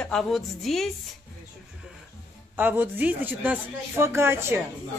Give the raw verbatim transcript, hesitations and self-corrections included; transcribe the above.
А вот здесь, а вот здесь, значит, у нас фокачча.